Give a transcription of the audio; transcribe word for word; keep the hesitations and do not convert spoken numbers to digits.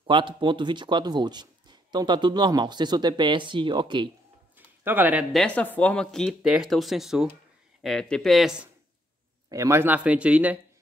quatro ponto vinte e quatro volts. Então tá tudo normal, sensor T P S ok. Então, galera, é dessa forma que testa o sensor é, T P S. É mais na frente aí, né?